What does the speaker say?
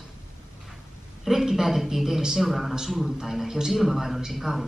Retki päätettiin tehdä seuraavana sunnuntaina, jos ilma vain olisi kaunis.